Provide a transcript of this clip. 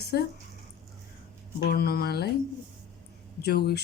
বর্ণমালায় যৌগিক।